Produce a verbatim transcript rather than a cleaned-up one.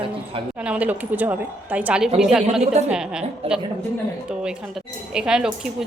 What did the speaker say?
এখানে আমাদের লক্ষ্মী পুজো হবে, তাই চালের গুঁড়ি দিয়ে আলপনা দিতে। হ্যাঁ হ্যাঁ, তো এখানটা এখানে লক্ষ্মী পুজো।